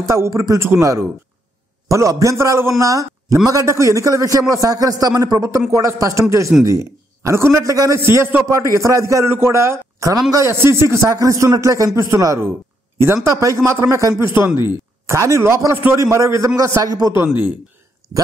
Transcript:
అంతా ఊపిరి పీల్చుకున్నారు. పలు అభ్యంతరాలు ఉన్నా నిమ్మగడ్డకు ఎన్నికల విషయంలో సహకరిస్తామని ప్రభుత్వం కూడా స్పష్టం చేసింది. అనుకున్నట్లుగానే సీఎస్తో పాటు ఇతర అధికారులు కూడా క్రమంగా ఎస్ఈసీకి సహకరిస్తున్నట్లే కనిపిస్తున్నారు. ఇదంతా పైకి మాత్రమే కనిపిస్తోంది, కానీ లోపల స్టోరీ మరో విధంగా సాగిపోతోంది.